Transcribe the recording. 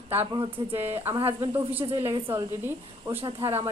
তারপর হচ্ছে যে আমার হাজব্যান্ড তো অফিসে চলে গেছে অলরেডি, ওর সাথে আর আমার।